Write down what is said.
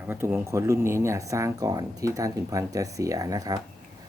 วัตถุมงคลรุ่นนี้เนี่ยสร้างก่อนที่ท่านขุนพันธ์จะเสียนะครับ